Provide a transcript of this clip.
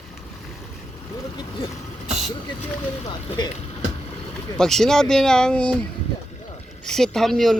그렇게 뛰어내리면 안 돼. Pag sinabi ng Sitham yun.